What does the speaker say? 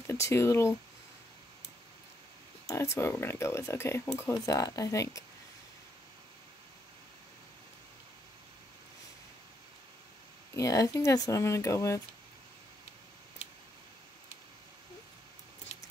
The two little... That's what we're going to go with. Okay, we'll go with that, I think. Yeah, I think that's what I'm going to go with.